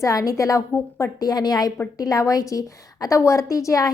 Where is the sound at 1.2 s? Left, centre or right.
Left.